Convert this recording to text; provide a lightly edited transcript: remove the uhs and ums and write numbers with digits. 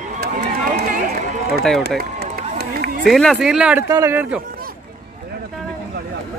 ഔട്ടായി ഔട്ടായി. സീനില്ല സീനില്ല, അടുത്ത ആളെ കേറിക്കോ.